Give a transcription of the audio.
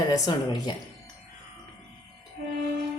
രസമുണ്ട് കഴിക്കാൻ.